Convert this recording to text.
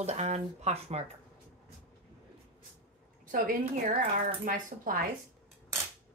On Poshmark. So in here are my supplies.